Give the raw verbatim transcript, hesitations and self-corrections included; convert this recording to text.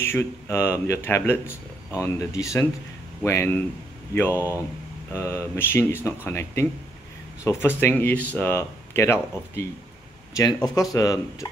Shoot um, your tablets on the Decent when your uh, machine is not connecting. So first thing is uh, get out of the gen. Of course, um,